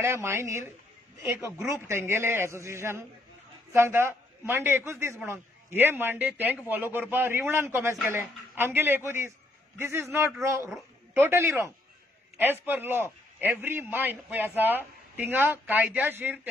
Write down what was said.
मायनीर एक group तेंगेले association सांगता मांडे एकूच दीस म्हणून. हे मांडे तेंक फॉलो करपाक रिवणान कॉमेस केले, आमगेले एकूच दीस. This is not wrong, totally wrong. As per law every mine पळय आसा थिंगा कायद्याशीर.